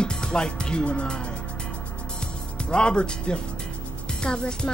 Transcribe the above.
Like you and I. Robert's different. God bless.